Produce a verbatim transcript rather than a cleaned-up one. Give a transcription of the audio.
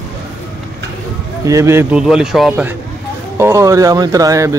ये भी एक दूध वाली शॉप है। और हम इधर आए हैं।